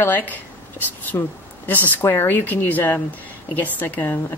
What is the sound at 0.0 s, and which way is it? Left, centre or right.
Speech, left.